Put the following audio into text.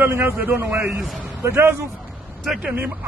Telling us they don't know where he is. The guys who've taken him.